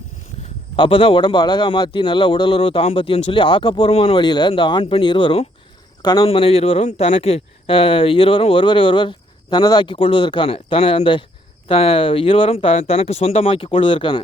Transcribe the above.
அப்போ தான் உடம்பை அழகாக மாற்றி நல்லா உடலுறவு தாம்பத்தியம்னு சொல்லி ஆக்கப்பூர்வமான வழியில் இந்த ஆண் பெண் இருவரும், கணவன் மனைவி இருவரும் தனக்கு இருவரும் ஒருவரை ஒருவர் தனதாக்கி கொள்வதற்கான இருவரும் தனக்கு சொந்தமாக்கி கொள்வதற்கான.